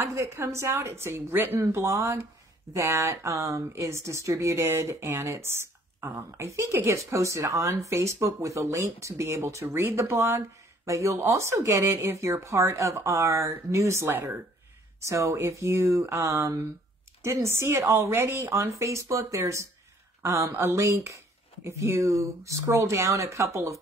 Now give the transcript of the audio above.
That comes out. It's a written blog that is distributed, and it's I think it gets posted on Facebook with a link to be able to read the blog, but you'll also get it if you're part of our newsletter. So if you didn't see it already on Facebook, there's a link. If you scroll down a couple of